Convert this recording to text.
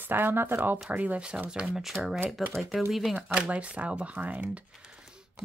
Not that all party lifestyles are immature, right? But like they're leaving a lifestyle behind.